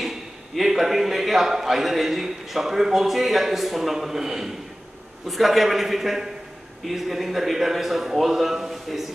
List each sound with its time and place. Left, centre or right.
0.0 s a man's voice: centre